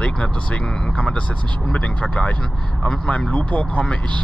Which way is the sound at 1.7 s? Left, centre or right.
Left.